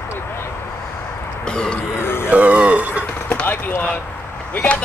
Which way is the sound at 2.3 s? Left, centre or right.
Right.